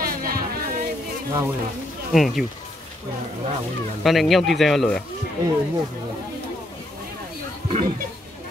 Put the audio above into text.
ငါဝင်လား။ ယူ။ ငါဝင်လား။ ဒါနဲ့ ငြောက်တီးစမ်းရလို့ရ။ အေး ငြောက်တီးစမ်း။